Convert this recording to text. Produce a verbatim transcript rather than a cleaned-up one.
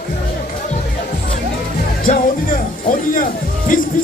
자, 어디냐? 어디냐? 비스.